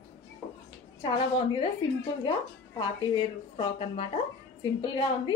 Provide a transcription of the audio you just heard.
చాలా బాగుంది కదా, సింపుల్గా party wear frock అనమాట. సింపుల్గా ఉంది.